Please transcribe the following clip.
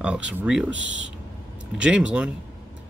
Alex Rios, James Loney,